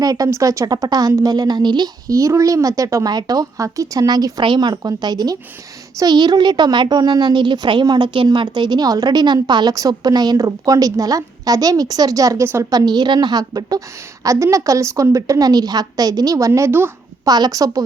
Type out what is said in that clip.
ಐಟಮ್ಸ್ಗಳು ಚಟಪಟ ಅಂದಮೇಲೆ ನಾನಿಲ್ಲಿ ಈರುಳ್ಳಿ ಮತ್ತು ಟೊಮ್ಯಾಟೊ ಹಾಕಿ ಚೆನ್ನಾಗಿ ಫ್ರೈ ಮಾಡ್ಕೊತಾ ಇದ್ದೀನಿ. ಸೊ ಈರುಳ್ಳಿ ಟೊಮ್ಯಾಟೊನ ನಾನಿಲ್ಲಿ ಫ್ರೈ ಮಾಡೋಕ್ಕೆ ಏನು ಮಾಡ್ತಾಯಿದ್ದೀನಿ, ಆಲ್ರೆಡಿ ನಾನು ಪಾಲಕ್ ಸೊಪ್ಪನ್ನ ಏನು ರುಬ್ಕೊಂಡಿದ್ನಲ್ಲ ಅದೇ ಮಿಕ್ಸರ್ ಜಾರ್ಗೆ ಸ್ವಲ್ಪ ನೀರನ್ನು ಹಾಕಿಬಿಟ್ಟು ಅದನ್ನು ಕಲಿಸ್ಕೊಂಡ್ಬಿಟ್ಟು ನಾನು ಇಲ್ಲಿ ಹಾಕ್ತಾಯಿದ್ದೀನಿ. ಒಂದನೇದು ಪಾಲಕ್ ಸೊಪ್ಪು.